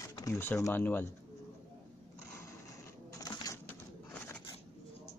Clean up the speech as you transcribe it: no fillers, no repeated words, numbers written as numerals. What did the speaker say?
User manual.